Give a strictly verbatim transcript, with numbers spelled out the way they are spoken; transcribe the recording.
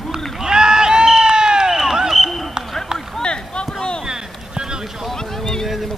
Nie, nie ma.